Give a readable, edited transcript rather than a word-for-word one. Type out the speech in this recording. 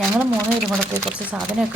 ഞങ്ങൾ മൂന്നുപേരും കൂടെ പോയി കുറച്ച് സാധനമൊക്കെ.